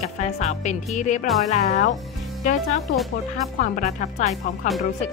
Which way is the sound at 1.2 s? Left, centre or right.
Centre.